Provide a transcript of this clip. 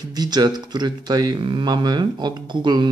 Widget, który tutaj mamy od Google.